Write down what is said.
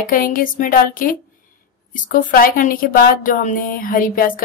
करेंगे इसमें डाल के। इसको फ्राई करने के बाद जो हमने हरी प्याज का